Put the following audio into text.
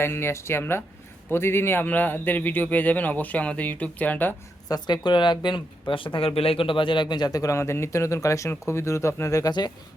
নিয়ে আসছি আমরা। প্রতিদিনই আমাদের ভিডিও পেয়ে যাবেন। অবশ্যই আমাদের ইউটিউব চ্যানেলটা সাবস্ক্রাইব করে রাখবেন, পাশে থাকার বেল আইকনটা বাজিয়ে রাখবেন, যাতে করে আমাদের নিত্য নতুন কালেকশন খুবই দ্রুত আপনাদের কাছে।